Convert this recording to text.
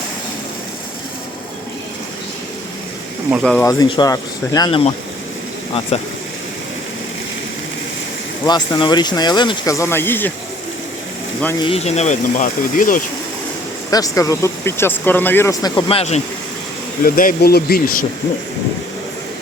Можливо, з іншого ракурсу глянемо. А це власне новорічна ялиночка, зона їжі. В зоні їжі не видно багато відвідувачів. Теж скажу, тут під час коронавірусних обмежень людей було більше. Ну,